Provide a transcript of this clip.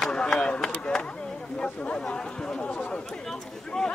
Ja.